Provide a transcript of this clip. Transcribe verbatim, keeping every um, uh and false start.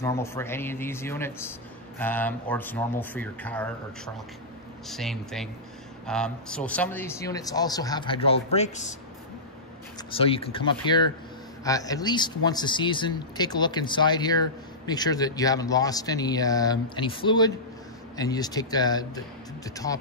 Normal for any of these units, um, or it's normal for your car or truck, same thing. Um, so some of these units also have hydraulic brakes. So you can come up here uh, at least once a season, take a look inside here, make sure that you haven't lost any, um, any fluid, and you just take the, the, the top.